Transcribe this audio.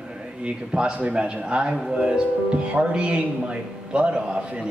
you could possibly imagine. I was partying my butt off in